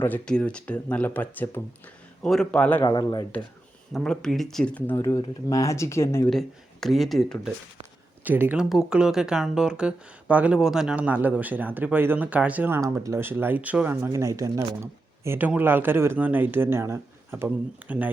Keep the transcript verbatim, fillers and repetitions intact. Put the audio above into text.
Project ചെയ്ത് വെച്ചിട്ട് നല്ല പച്ചപ്പും ഓരോ പല കളറിലായിട്ട് നമ്മളെ പിടിച്ചിരുത്തുന്ന ഒരു ഒരു മാജിക്ക് തന്നെ ഇവർ ക്രിയേറ്റ് ചെയ്തിട്ടുണ്ട്. ചെടികളും പൂക്കളും ഒക്കെ കാണേണ്ടവർക്ക് പകൽ പോകുന്നത് തന്നെയാണ് നല്ലത്. പക്ഷേ രാത്രി പോയി ഇതൊന്നും കാഴ്ചകൾ കാണാൻ പറ്റില്ല. പക്ഷേ ലൈറ്റ് ഷോ കാണണമെങ്കിൽ നൈറ്റ് തന്നെ പോകണം. ഏറ്റവും കൂടുതൽ ആൾക്കാർ വരുന്നത് നൈറ്റ് തന്നെയാണ്. അപ്പം.